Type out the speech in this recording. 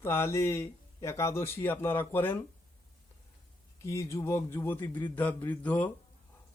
তাহলে একাদশী আপনারা করেন কি যুবক যুবতী বৃদ্ধা বৃদ্ধ।